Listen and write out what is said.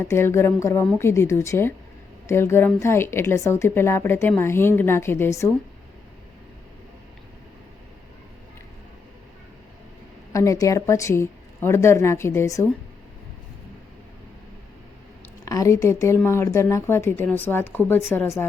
તેલ ગરમ કરવા મૂકી દીધું છે. તેલ ગરમ થાય એટલે સૌથી પહેલાં આપણે તેમાં હિંગ નાખી દઈશું અને ત્યાર પછી હળદર નાખી દઈશું. આ રીતે તેલમાં હળદર નાખવાથી તેનો સ્વાદ ખૂબ જ સરસ આવે.